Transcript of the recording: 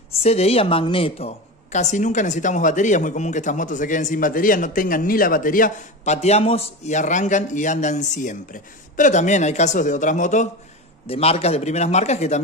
CDI a magneto. Casi nunca necesitamos batería, es muy común que estas motos se queden sin batería, no tengan ni la batería, pateamos y arrancan y andan siempre. Pero también hay casos de otras motos, de marcas, de primeras marcas, que también